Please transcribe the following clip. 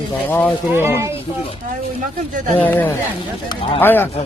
아, 그래요. 아이고, 이만큼 저 예, 예. 아야.